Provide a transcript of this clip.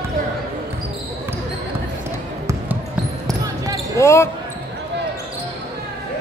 Walk.